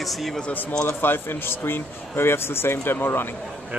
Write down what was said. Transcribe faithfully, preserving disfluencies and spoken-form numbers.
See with a smaller five inch screen where we have the same demo running.